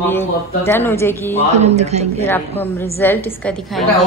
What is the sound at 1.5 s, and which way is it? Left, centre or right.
Speech, centre.